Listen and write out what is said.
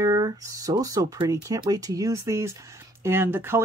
So, so pretty. Can't wait to use these. And the color.